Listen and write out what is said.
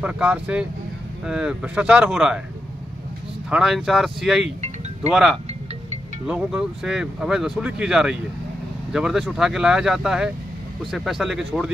प्रकार से भ्रष्टाचार हो रहा है। थाना in charge CI द्वारा लोगों को से अवैध वसूली की जा रही है, जबरदस्त उठा के लाया जाता है, उससे पैसा लेके छोड़ दिया।